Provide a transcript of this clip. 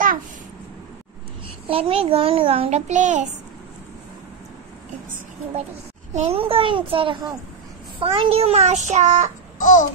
Stuff. Let me go and round the place. Is anybody? Let me go inside the home. Find you, Masha. Oh.